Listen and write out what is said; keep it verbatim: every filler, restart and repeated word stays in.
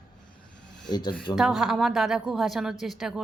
এইটার জন্য। তাও আমার দাদা খুব হাসানোর চেষ্টা।